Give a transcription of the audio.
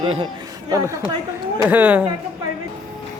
อยากจะไปตรงนู้นแต่ก็ไปไม่